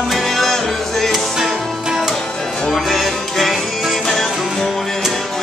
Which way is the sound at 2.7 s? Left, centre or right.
Centre.